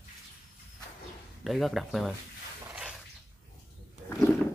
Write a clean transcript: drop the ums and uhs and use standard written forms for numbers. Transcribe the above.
Đế rất độc nha bạn.